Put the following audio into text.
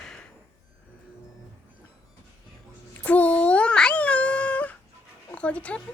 곰 안녕. 거기 탈.